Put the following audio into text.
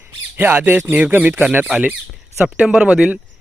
हे आदेश निर्गमित करण्यात आले. सप्टेंबरमधील.